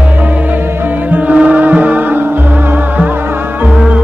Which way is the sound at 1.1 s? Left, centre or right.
Right.